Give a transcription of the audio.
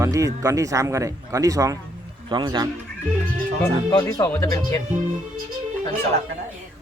ก่อนที่สามก็ได้ก่อนที่สอง สองสาม ก้อนที่สองมันจะเป็นเพชร อันสลับกันได้